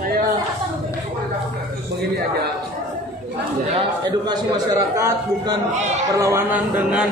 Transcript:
Saya begini aja. Ya, edukasi masyarakat bukan perlawanan dengan.